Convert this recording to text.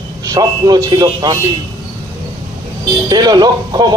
স্বপ্ন ছিল কাঁটি, পেল লক্ষ্য।